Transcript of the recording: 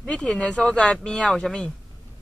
你停的所在边仔有啥物？